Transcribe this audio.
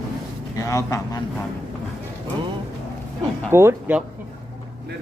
เดี๋ยวเอา3,000พอ กู๊ดเดี๋ยว